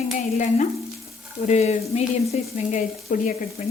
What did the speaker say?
வெங்காயம் இல்லைன்னா ஒரு மீடியம் சைஸ் வெங்காயத்தை பொடியாக கட் பண்ணி.